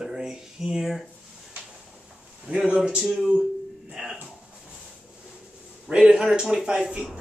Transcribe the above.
Right here. We're going to go to 2 now. Rated 125 feet.